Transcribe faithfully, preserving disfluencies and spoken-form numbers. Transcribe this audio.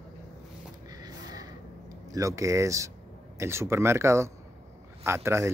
Lo que es el supermercado, atrás del